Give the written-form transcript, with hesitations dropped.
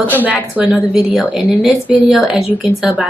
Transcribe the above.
Welcome back to another video, and in this video, as you can tell by